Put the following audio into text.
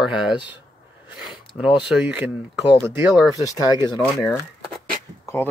Has. And also you can call the dealer if this tag isn't on there. Call